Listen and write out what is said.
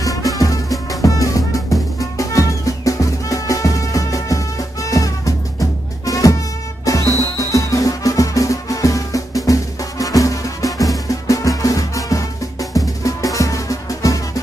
(no speech)